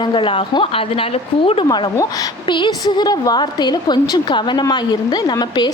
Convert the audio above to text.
ஆகும். அதனால கூடுமளவும் பேசுகிற வார்த்தையில் கொஞ்சம் கவனமாக இருந்து நம்ம.